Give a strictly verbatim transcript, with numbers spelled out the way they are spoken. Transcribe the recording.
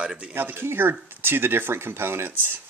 Now the key here to the different components.